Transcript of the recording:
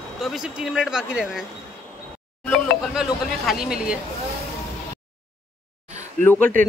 तो अभी सिर्फ 3 मिनट बाकी रह गए हैं। हम लोग लोकल में, लोकल भी खाली मिली है। Local train.